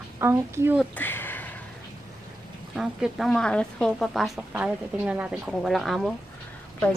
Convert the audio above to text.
Ang cute. Ang cute ng mga aso. Papasok tayo. Titingnan natin kung walang amo. Pwede.